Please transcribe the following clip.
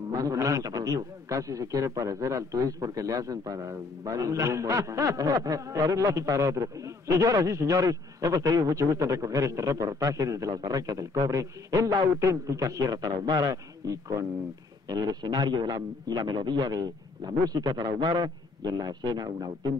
Más o menos tapatío. Casi se quiere parecer al twist porque le hacen para varios rumbos. Para un lado y para otro. Señoras y señores, hemos tenido mucho gusto en recoger este reportaje desde las Barrancas del Cobre, en la auténtica Sierra Tarahumara y con el escenario y la melodía de la música tarahumara y en la escena una auténtica.